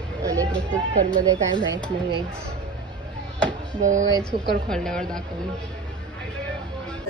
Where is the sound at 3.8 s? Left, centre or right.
Right.